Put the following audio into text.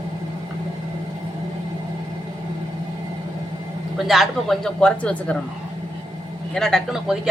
கொஞ்சம் அடுப்பை கொஞ்சம் குறைச்சி வச்சுக்கிறணும். ஏன்னா டக்குன்னு கொதிக்க.